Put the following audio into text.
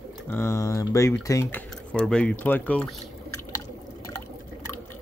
Baby tank for baby plecos.